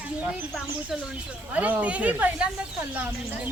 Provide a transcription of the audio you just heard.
Unique बांबूचं लोणचं. अरे, तेही पहिल्यांदाच खाल्लं आम्ही.